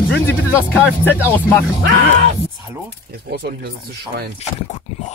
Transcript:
Würden Sie bitte das Kfz ausmachen? Hallo? Jetzt brauchst du auch nicht mehr so zu schreien. Schönen guten Morgen.